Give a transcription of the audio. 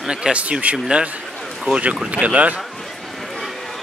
Mana kostyum shimlar, koja kurtkalar.